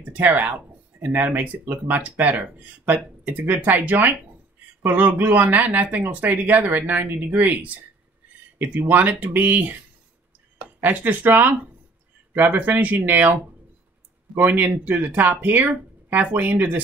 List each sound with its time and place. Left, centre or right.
0.1 s speech: right
10.8 s speech: right